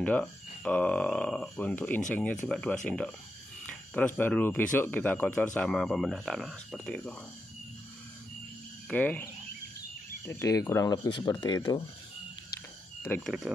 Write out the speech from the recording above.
Sendok, untuk insingnya juga 2 sendok. Terus baru besok kita kocor sama pembenah tanah seperti itu. Oke, jadi kurang lebih seperti itu trik-trik.